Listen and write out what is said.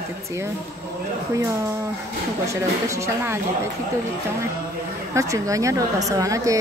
Cov txiv kuj yog kuv sawv daws tuaj sib sab laj ces peb thiaj tuaj coob coob. Hlob Tswv nkawd nyob rau tom Xav Vas no ces.